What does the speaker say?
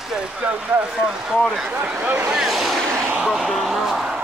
Go nuts on the party. About to go now.